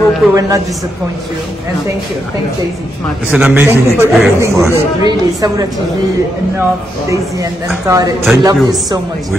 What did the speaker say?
Hope we will not disappoint you. And thank you. Thanks, Daisy. It's an amazing Thank you for everything you experience for us. did. Really, Sabra TV, Enough, Daisy and Tarek. We love Thank you. you so much. We